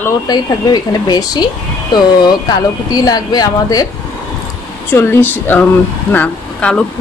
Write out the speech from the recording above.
কালোটাই থাকবে এখানে বেশি। তো কালো পুঁতি লাগবে আমাদের 40, না কালো।